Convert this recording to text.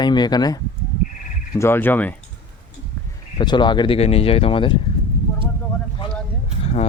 Time এখানে জল জমে। তো চলো আগের দিকে নিয়ে যাই তোমাদের। হ্যাঁ।